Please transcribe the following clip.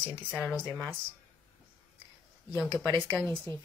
Concientizar a los demás. Y aunque parezcan insignificantes,